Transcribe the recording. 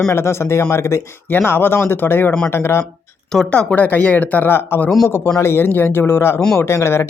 மேலே தான் சந்தேகமாக இருக்குது. ஏன்னா அவள் தான் வந்து தொடவே விட மாட்டேங்கிறா. தொட்டா கூட கையை எடுத்துட்றா. அவள் ரூமுக்கு போனாலே எரிஞ்சு எரிஞ்சு விழுவுறா. ரூமை விட்டு எங்களை விரட்டி.